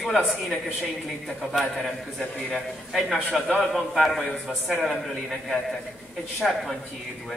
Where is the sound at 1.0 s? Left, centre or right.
Centre.